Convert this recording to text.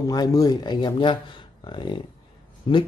20 anh em nhé. Đấy. Nick.